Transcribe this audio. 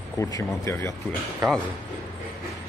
Curte manter a viatura em casa.